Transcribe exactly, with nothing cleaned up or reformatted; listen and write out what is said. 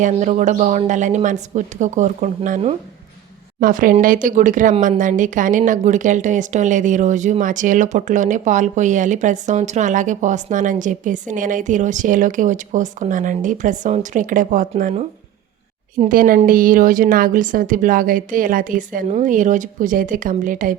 అందరూ కూడా బాగుండాలని మనస్ఫూర్తిగా కోరుకుంటున్నాను. మా ఫ్రెండ్ అయితే గుడికి రమ్మందండి, కానీ నాకు గుడికి వెళ్ళటం ఇష్టం లేదు. ఈరోజు మా చేలో పుట్టలోనే పాలు పోయాలి, ప్రతి సంవత్సరం అలాగే పోస్తున్నానని చెప్పేసి నేనైతే ఈరోజు చేలోకి వచ్చి పోసుకున్నానండి. ప్రతి సంవత్సరం ఇక్కడే పోతున్నాను. ఇంతేనండి, ఈరోజు నాగుల చవితి బ్లాగ్ అయితే ఇలా తీశాను. ఈరోజు పూజ అయితే కంప్లీట్ అయిపోయింది.